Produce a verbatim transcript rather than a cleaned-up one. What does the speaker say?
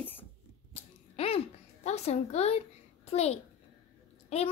Mmm, that was some good plate.